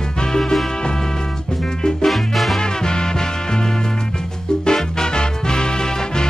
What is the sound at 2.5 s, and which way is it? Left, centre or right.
Music, left.